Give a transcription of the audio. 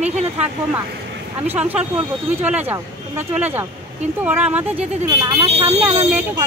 এখানে থাকবো মা, আমি সংসার করব, তুমি চলে যাও, তোমরা চলে যাও। কিন্তু ওরা আমাদের যেতে দিল না। আমার সামনে আমার মেয়েকে ঘর।